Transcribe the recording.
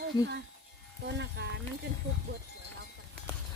นี่ ต้นอากาศมันจนทุกเบิดแล้วเราก็